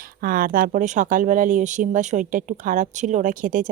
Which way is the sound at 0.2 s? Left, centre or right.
Right.